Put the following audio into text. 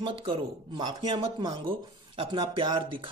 मत करो, माफियां मत मांगो, अपना प्यार दिखाओ।